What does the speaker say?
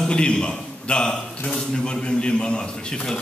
Cu limba. Da, trebuie să ne vorbim limba noastră. Și fel.